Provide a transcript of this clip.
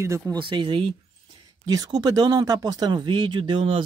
Com vocês aí. Desculpa de eu não estar postando vídeo, de eu às